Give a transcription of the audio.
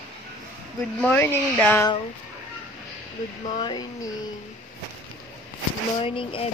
Good morning daw. Good morning. Good morning,